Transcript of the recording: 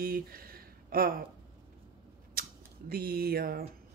The